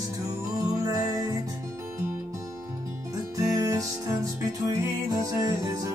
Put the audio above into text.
Too late. The distance between us is.